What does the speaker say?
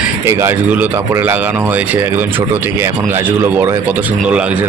এই গাছগুলো তারপরে লাগানো হয়েছে একদম ছোট থেকে, এখন গাছগুলো বড় হয়ে কত সুন্দর লাগছে।